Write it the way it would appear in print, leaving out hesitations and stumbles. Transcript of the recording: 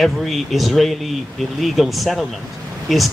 Every Israeli illegal settlement is